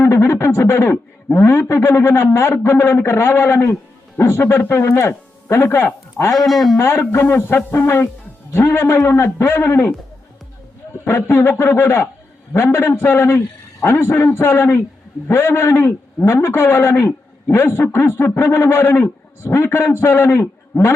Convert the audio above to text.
నుండి విడిపించబడి నీతి కలిగిన మార్గములోనికి రావాలని ఇష్టపడుతూ ఉన్నాడు. కనుక ఆయనే మార్గము, సత్యమై జీవమై ఉన్న దేవునిని ప్రతి ఒక్కరు కూడా వెంబడించాలని, అనుసరించాలని, దేవునిని నమ్ముకోవాలని, యేసుక్రీస్తు ప్రభుల వారిని స్వీకరించాలని. మన.